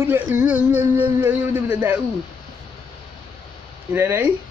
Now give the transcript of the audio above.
Nanay?